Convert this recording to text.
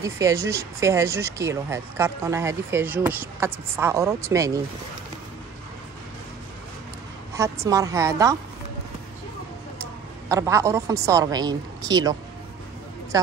فيها 2 كيلو. هاد الكرتونه هادي فيها جوج، بقات ب 9 اورو 80. هاد التمر هذا 4 اورو 45 كيلو. حتى.